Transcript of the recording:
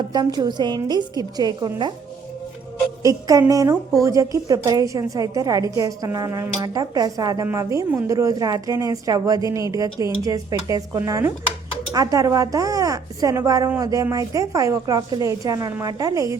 మొత్తం చూసేయండి, స్కిప్ చేయకుండా. ఇక్కడ నేను పూజకి ప్రిపరేషన్స్ అయితే రెడీ చేస్తున్నాను అనమాట. ప్రసాదం అవి ముందు రోజు రాత్రి నేను స్టవ్ అది నీట్గా క్లీన్ చేసి పెట్టేసుకున్నాను. ఆ తర్వాత శనివారం ఉదయం అయితే 5 o'clockకి లేచాను అనమాట. లేచి